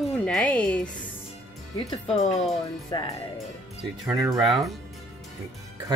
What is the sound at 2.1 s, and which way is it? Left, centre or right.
Speech, left.